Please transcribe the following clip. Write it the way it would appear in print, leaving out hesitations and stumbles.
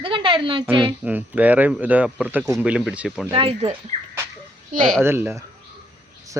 ഇത് കണ്ടായിരുന്നോ? വേറെ ഇത് അപ്പുറത്തെ കൊമ്പിലും പിടിച്ചിപ്പുണ്ട്. ഇത് അതല്ല.